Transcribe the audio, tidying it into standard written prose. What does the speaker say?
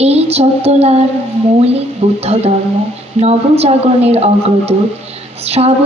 এই চট্টলার মৌলিক বুদ্ধ ধর্ম নবজাগরণের অগ্রদূত।